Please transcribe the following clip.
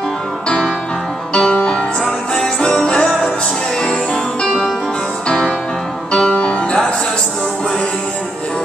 Some things will never change. That's just the way it is.